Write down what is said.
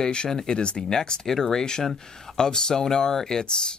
It is the next iteration of Sonar. It's